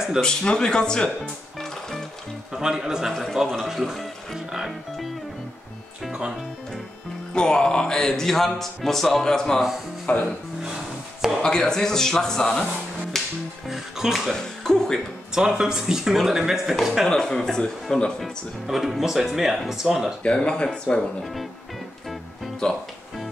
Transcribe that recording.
Denn das? Ich muss mich konzentrieren. Mach mal nicht alles rein, vielleicht brauchen wir noch einen Schluck. Stark. Gekonnt. Boah, ey, die Hand musst du auch erstmal halten. So. Okay, als nächstes Schlagsahne. Kuchen. Cool Whip. 250 in dem Messbecher. 150. 150. Aber du musst ja jetzt mehr, du musst 200. Ja, wir machen jetzt 200. So.